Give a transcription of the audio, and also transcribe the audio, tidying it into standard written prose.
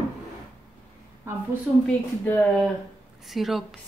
Am pus un pic de sirop.